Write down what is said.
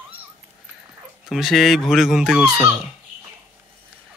তুমি সেই ভোরে ঘুম থেকে উঠছো।